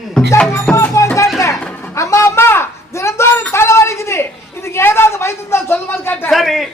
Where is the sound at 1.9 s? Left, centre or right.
Left.